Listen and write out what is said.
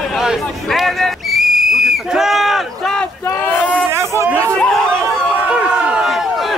Ne! Stop, stop! Jebote!